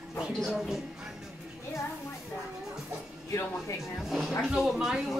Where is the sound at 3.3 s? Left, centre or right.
Left.